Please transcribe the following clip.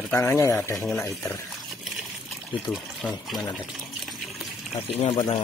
Tangannya ya ada yang kena heater. Itu, mana tadi? Kakinya apa tangan?